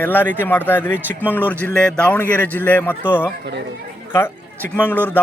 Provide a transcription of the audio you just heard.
ಎಲ್ಲ ರೀತಿ ಮಾಡ್ತಾ ಇದ್ವಿ. ಚಿಕ್ಕಮಗಳೂರು ಜಿಲ್ಲೆ, ದಾವಣಗೆರೆ ಜಿಲ್ಲೆ ಮತ್ತು ಚಿಕ್ಕಮಗಳೂರು.